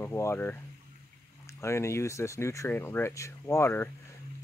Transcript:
Of water. I'm going to use this nutrient-rich water.